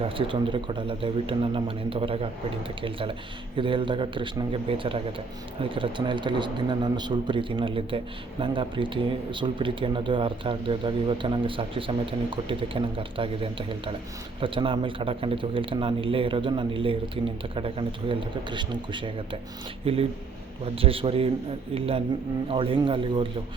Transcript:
ಜಾಸ್ತಿ ತೊಂದರೆ ಕೊಡಲ್ಲ, ದಯವಿಟ್ಟು ನನ್ನ ಮನೆಯಿಂದ ಹೊರಗೆ ಹಾಕಬೇಡಿ ಅಂತ ಕೇಳ್ತಾಳೆ. ಇದು ಹೇಳಿದಾಗ ಕೃಷ್ಣನಿಗೆ ಬೇಜಾರಾಗುತ್ತೆ. ಅದಕ್ಕೆ ರಚನಾ ಹೇಳ್ತಾಳೆ, ಇಷ್ಟು ದಿನ ನಾನು ಸುಳ್ಳು ಪ್ರೀತಿನಲ್ಲಿದ್ದೆ, ನಂಗೆ ಆ ಪ್ರೀತಿ ಸುಳ್ಳು ಪ್ರೀತಿ ಅನ್ನೋದು ಅರ್ಥ ಆಗದೆ ಇದ್ದಾಗ ಇವತ್ತು ನನಗೆ ಸಾಕ್ಷಿ ಸಮೇತ ನೀನು ಕೊಟ್ಟಿದ್ದಕ್ಕೆ ನಂಗೆ ಅರ್ಥ ಆಗಿದೆ ಅಂತ ಹೇಳ್ತಾಳೆ. ರಚನಾ ಆಮೇಲೆ ಕಡಖಂಡಿತವಾಗಿ ಹೇಳ್ತಾಳೆ, ನಾನು ಇಲ್ಲೇ ಇರೋದು, ನಾನು ಇಲ್ಲೇ ಇರ್ತೀನಿ ಅಂತ ಕಡಖಂಡಿತವಾಗಿ ಹೇಳಿದಾಗ ಕೃಷ್ಣಂಗೆ ಖುಷಿಯಾಗುತ್ತೆ. ಇಲ್ಲಿ ವಜ್ರೇಶ್ವರಿ ಇಲ್ಲ, ಅವಳು ಹೆಂಗೆ ಅಲ್ಲಿಗೆ ಹೋದ್ಲು?